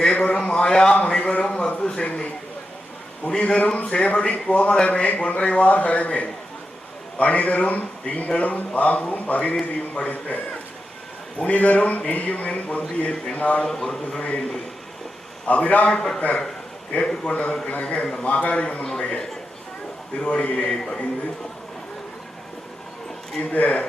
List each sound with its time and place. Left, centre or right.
0.0 s a sound: left
1.8 s speech: centre
3.2 s speech: centre
13.7 s a man's voice: centre
14.2 s speech: left
15.4 s speech: left
15.9 s a man's voice: centre
17.7 s a man's voice: left
20.2 s speech: left
23.4 s speech: left